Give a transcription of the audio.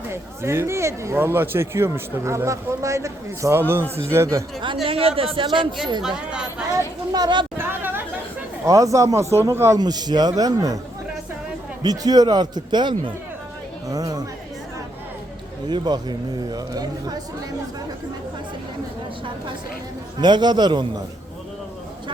Sen niye diyorsun? Vallahi çekiyorum işte böyle. Allah kolaylık versin. Sağlığın size de. Annene de selam söyle. Hep bunlara Az ama sonu kalmış ya, değil mi? Bitiyor artık, değil mi? Ha. İyi bakayım, iyi ya. Fasulyemiz var, hükümet fasulyemiz var, şar fasulyemiz var. Ne kadar onlar?